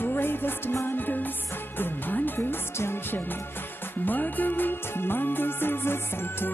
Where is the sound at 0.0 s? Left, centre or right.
Left.